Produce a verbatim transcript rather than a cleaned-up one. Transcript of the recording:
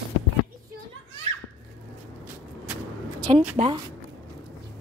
Chín ba.